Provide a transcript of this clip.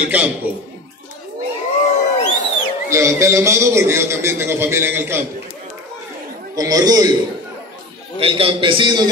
El campo. Levanté la mano porque yo también tengo familia en el campo. Con orgullo. El campesino.